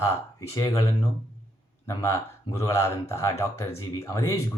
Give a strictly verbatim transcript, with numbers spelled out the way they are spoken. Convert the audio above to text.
ವಿಷಯಗಳನ್ನು ನಮ್ಮ ಗುರುಗಳಾದಂತಹ doctor G V Amaresh.